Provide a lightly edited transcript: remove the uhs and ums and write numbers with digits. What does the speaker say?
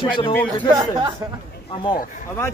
The longer distance. I'm off.